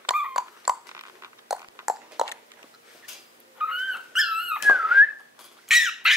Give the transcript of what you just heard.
(no speech)